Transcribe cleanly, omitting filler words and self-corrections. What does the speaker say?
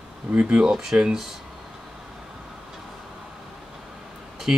Reboot options. Key